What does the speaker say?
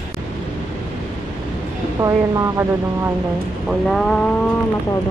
So, ayun mga kadudong, kain tayo. Wala masyadong.